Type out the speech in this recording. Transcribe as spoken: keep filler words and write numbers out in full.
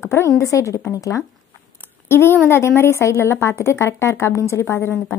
அப்புறம் இந்த side ready பண்ணிக்கலாம். இதையும் வந்து அதே மாதிரி சைட்லலாம் பார்த்துட்டு கரெக்டாக இருக்கா அப்படின்னு சொல்லி பார்த்துட்டு வந்து.